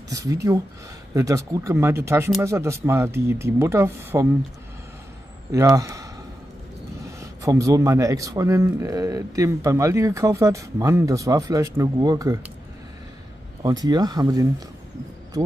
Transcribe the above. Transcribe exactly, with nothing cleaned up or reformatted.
Das Video, das gut gemeinte Taschenmesser, das mal die, die Mutter vom, ja, vom Sohn meiner Ex-Freundin, äh, dem beim Aldi gekauft hat. Mann, das war vielleicht eine Gurke. Und hier haben wir den.